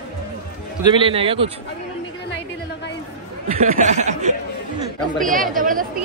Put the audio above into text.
तुझे भी लेना है क्या कुछ? अपनी मम्मी के लिए नाइटी ले लो गाइस। जबरदस्ती।